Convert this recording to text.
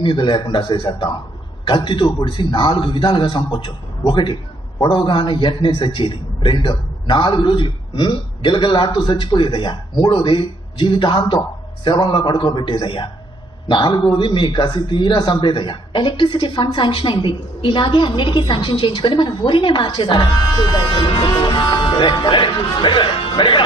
మీద లేకుండా చేసేద్దాం. కత్తితో పొడిసి 4 విధాలుగా చంపొచ్చు. ఒకటి, పొడవగానే ఎట్నే సచ్చేది. రెండు, 4 రోజులు గిలగిల్లాడుతూ చచ్చిపోయేదయ్యా. మూడోది, జీవితాంతం శవంలో పడుకోబెట్టేదయ్యా. నాలుగోది, మీ కసి తీరా చంపేదయ్యా. Electricity fund sanction అయింది. ఇలాగే అన్నిటికీ శాంక్షన్ చేయించుకుని మన ఊరినే మార్చేద్దాం.